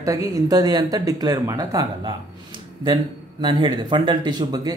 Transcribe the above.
ಇಂಥದೇ ಅಂತ ಡಿಕ್ಲೇರ್ ಮಾಡೋಕ್ಕಾಗಲ್ಲ. Then ನಾನು ಹೇಳಿದೆ ಫಂಡಲ್ ಟಿಶ್ಯೂ ಬಗ್ಗೆ.